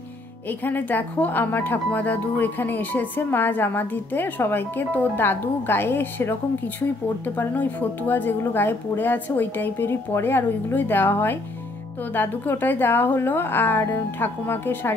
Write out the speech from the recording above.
এখানে দেখো আমার ঠাকুমা দাদু এখানে এসেছে মা জামা দিতে সবাইকে। তো দাদু গায়ে সেরকম কিছুই পরতে পারে না, ওই ফতুয়া যেগুলো গায়ে পরে আছে ওই টাইপেরই পরে, আর ওইগুলোই দেওয়া হয়। তো দাদুকে ওটাই দেওয়া হলো, আর ঠাকুমাকে শাড়ি।